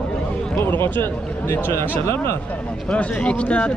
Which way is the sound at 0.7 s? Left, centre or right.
Left.